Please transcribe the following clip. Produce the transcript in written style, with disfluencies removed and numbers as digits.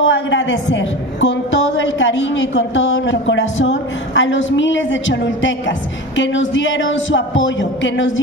Agradecer con todo el cariño y con todo nuestro corazón a los miles de cholultecas que nos dieron su apoyo, que nos